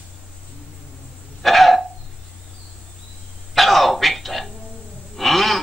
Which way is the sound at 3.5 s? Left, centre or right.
Centre.